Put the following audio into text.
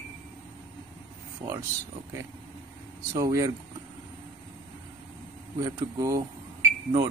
False. Okay, so we have to go no.